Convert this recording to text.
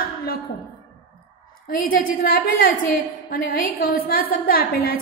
લખો. અહીં જે ચિત્ર આપેલા છે અને અહીં કૌંસમાં શબ્દ આપેલા.